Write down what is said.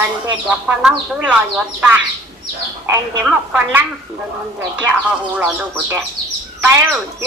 Ntes cov qhua neeb twb los yuav tas, es ntes muaj qhua neeb, ntxawm thiab ho hu los rau kuv tias, Pais, txiv